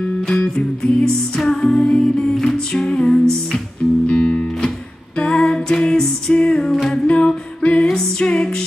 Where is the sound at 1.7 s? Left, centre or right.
Left.